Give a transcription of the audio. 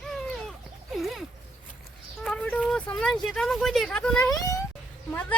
મારું બેટું સમલાન ક્ષેત્રમાં કોઈ દેખાતું નહીં. મજા.